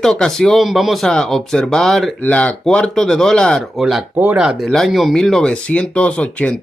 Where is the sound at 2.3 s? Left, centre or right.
Left.